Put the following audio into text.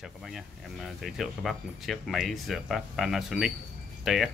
Chào các bác nha, em giới thiệu các bác một chiếc máy rửa bát Panasonic TS.